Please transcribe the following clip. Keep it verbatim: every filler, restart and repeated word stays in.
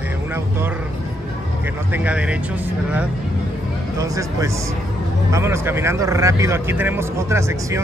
De un autor que no tenga derechos, ¿verdad? Entonces, pues, vámonos caminando rápido. Aquí tenemos otra sección.